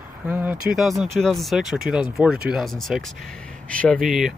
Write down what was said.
2000 to 2006 or 2004 to 2006 Chevy.